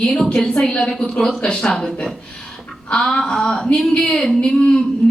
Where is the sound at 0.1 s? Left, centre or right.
Left.